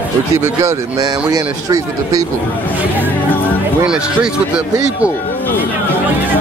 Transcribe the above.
We keep it gutted, man. We in the streets with the people. We in the streets with the people.